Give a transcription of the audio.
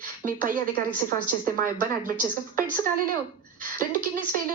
మీ పై అధికారికి సిఫార్సు చేస్తే మా అబ్బాయిని అడ్మిట్ చేసుకుని బెడ్స్ ఖాళీ లేవు. 2 కిడ్నీస్ ఫెయిల్యూర్.